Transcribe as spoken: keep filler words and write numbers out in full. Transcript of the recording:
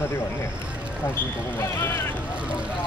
ではね、三振ここまで。